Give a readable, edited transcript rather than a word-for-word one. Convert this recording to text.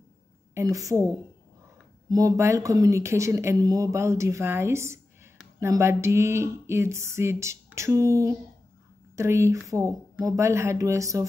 and 4, mobile communication and mobile device. Number D, is it 2, 3, 4, mobile hardware, software.